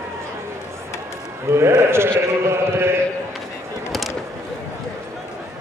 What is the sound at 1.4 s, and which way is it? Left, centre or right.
Sheep, right.